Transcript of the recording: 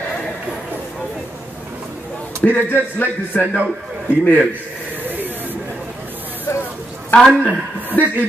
Peter just like to send out emails. And this